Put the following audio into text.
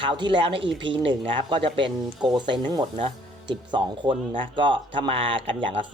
คราวที่แล้วใน EP 1 นะครับ ก็จะเป็นโกเซนทั้งหมดนะ 12 คนนะ ก็ถ้ามากันอย่างละ